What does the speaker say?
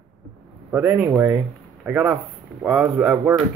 But anyway, I got off, I was at work.